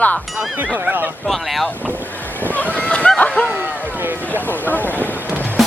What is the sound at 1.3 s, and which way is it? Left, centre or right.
Music, centre.